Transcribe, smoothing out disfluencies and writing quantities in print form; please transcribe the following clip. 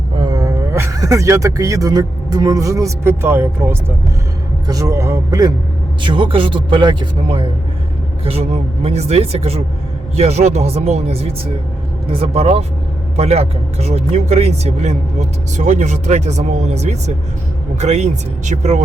Я так і їду, ну, думаю, ну вже ну спитаю просто. Кажу: "А, блін, чого, кажу, тут поляків немає?" Кажу, ну мені здається, кажу, я жодного замовлення звідси не забирав поляка. Кажу, одні українці, блін, от сьогодні вже третє замовлення звідси, українці. Чи